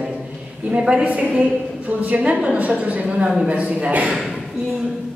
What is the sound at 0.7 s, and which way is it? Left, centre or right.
A woman's voice, centre.